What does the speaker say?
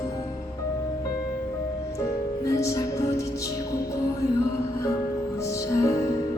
맨살 부딪히고 고요한 곳에.